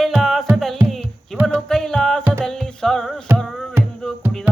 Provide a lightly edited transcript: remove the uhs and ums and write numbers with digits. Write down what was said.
ಕೈಲಾಸದಲ್ಲಿ, ಶಿವನು ಕೈಲಾಸದಲ್ಲಿ ಸೊರ್ ಸೊರ್ರೆಂದು ಕುಡಿದ.